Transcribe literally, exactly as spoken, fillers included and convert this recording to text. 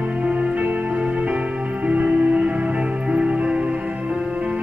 (no speech)